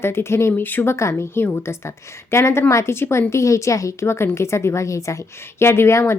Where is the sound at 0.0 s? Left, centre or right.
Left.